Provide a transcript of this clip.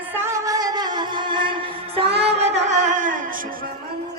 सावधान सावधान, शुभमंगल.